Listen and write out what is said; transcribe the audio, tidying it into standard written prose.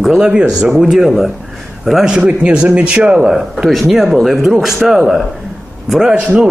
В голове загудело. Раньше, говорит, не замечала, то есть не было, и вдруг стало. Врач нужен.